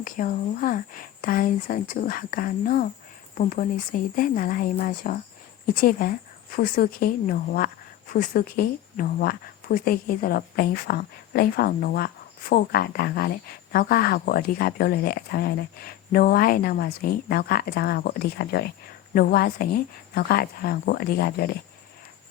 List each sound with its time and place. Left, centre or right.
0.0 s speech: left